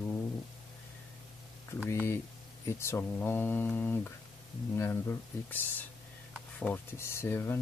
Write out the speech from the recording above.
2 3. It's a long number, x47.